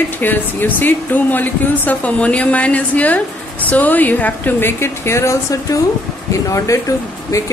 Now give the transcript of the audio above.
Here you see two molecules of ammonium ion is here, so you have to make it here also two. In order to make